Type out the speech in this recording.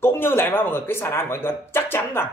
Cũng như là em nói mọi người, cái xà lan của anh Tuấn chắc chắn rằng.